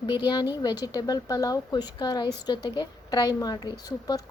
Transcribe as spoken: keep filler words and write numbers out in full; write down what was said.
Biryani, vegetable pulao, ಕುಷ್ಕ rice ಜೊತೆಗೆ try ಮಾಡಿರಿ, super.